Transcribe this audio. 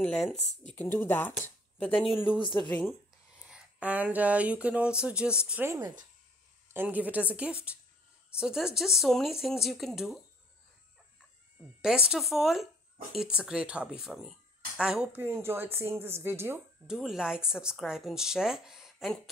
Lengths, you can do that, but then you lose the ring. And you can also just frame it and give it as a gift. So there's just so many things you can do. Best of all, it's a great hobby for me. I hope you enjoyed seeing this video. Do like, subscribe and share. And